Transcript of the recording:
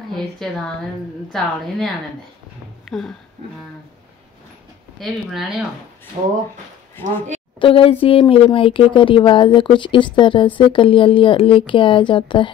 खेत च धान चावल ही नहीं आने दे। हाँ। ये भी बनाने हो। तो गाइस ये मेरे मायके का रिवाज है, कुछ इस तरह से कलिया लेके आया जाता है।